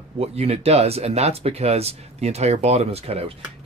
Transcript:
unit does, and that's because the entire bottom is cut out.